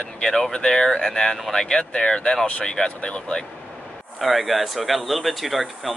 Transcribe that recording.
And get over there, and then when I get there, then I'll show you guys what they look like. Alright guys, so it got a little bit too dark to film.